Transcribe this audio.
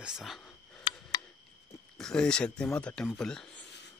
So ఇది Shaktimata temple.